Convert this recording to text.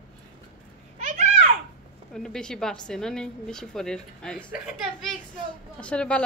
Hey guys! বেশি বাড়ছে না নি, বেশি পড়ের আইস। Look at the big snowball. আসলে ভালা।